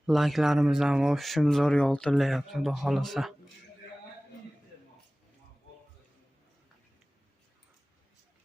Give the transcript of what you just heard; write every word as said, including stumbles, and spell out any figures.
Laklarimiz ham вообщем zo'r yoltillayapti, xudo xohlasa.